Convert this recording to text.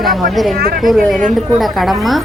நாங்கள் வந்து ரெண்டு கூடை கடமா.